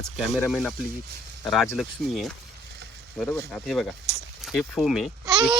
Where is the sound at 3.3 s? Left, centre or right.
Centre.